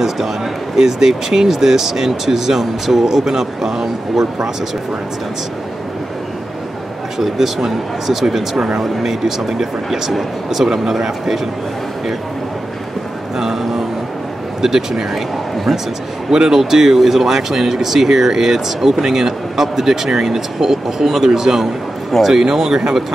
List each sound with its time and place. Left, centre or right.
0.7 s speech: centre
7.2 s speech: centre
13.4 s speech: centre
15.5 s a sound: centre
16.3 s speech: centre